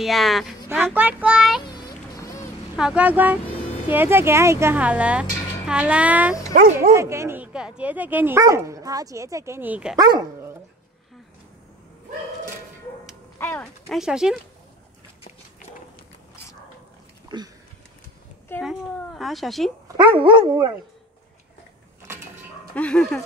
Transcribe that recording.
呀，好乖乖，好乖乖，姐姐再给他一个好了，好啦，姐姐再给你一个，姐姐再给你一个，好，姐姐再给你一个。哎呦，哎，小心！给我。好，小心。